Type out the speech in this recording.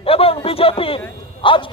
এবং বিজেপির আজ।